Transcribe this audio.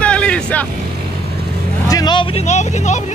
Delícia! De novo, de novo, de novo, de